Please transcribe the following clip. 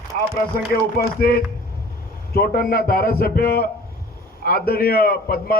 આ પ્રસંગે ઉપસ્થિત ચોટણના ધારાસભ્ય આદરણીય પદ્મા.